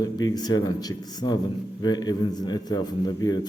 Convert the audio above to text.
Bilgisayardan çıktısını alın ve evinizin etrafında bir yere